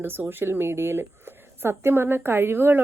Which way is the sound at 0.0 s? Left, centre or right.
Right.